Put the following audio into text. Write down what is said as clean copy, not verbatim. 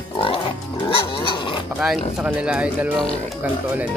Pakain ko sa kanila ay dalawang kanto ulit.